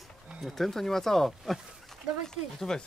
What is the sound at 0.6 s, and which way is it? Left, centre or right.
Speech, centre.